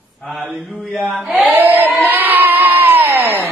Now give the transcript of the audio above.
Hallelujah. Amen.